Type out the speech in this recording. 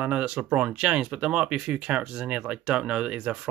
I know that's LeBron James, but there might be a few characters in here that I don't know if they're from.